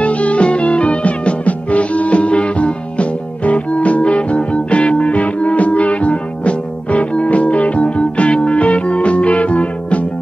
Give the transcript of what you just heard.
(no speech)